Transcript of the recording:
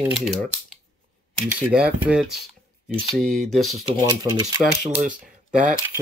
In here, you see that fits. You see this is the one from the Specialist. That